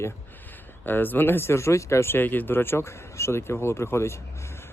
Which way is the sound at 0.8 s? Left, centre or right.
Left.